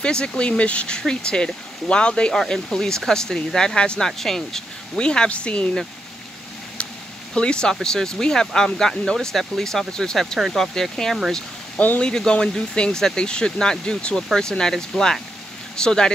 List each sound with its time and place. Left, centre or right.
0.0 s speech: centre
4.2 s speech: centre; by 5.7 s left
7.3 s speech: centre